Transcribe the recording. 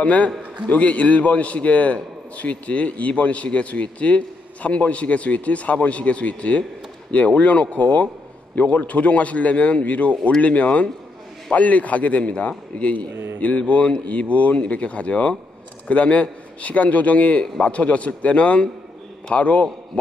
다음에 여기 1번 시계 스위치, 2번 시계 스위치, 3번 시계 스위치, 4번 시계 스위치, 예, 올려놓고 요걸 조정하시려면 위로 올리면 빨리 가게 됩니다. 이게 1분, 2분 이렇게 가죠. 그 다음에 시간 조정이 맞춰졌을 때는 바로.